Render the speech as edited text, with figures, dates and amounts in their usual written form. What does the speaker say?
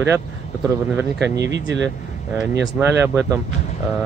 Ряд, который вы наверняка не видели, не знали об этом.